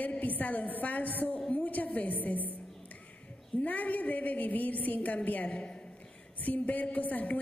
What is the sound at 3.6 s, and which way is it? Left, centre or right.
A woman's voice, left.